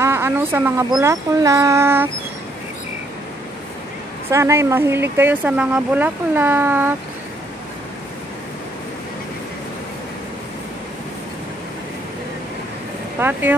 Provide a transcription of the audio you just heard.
Ano sa mga bulaklak. Sana'y mahilig kayo sa mga bulaklak. Pati.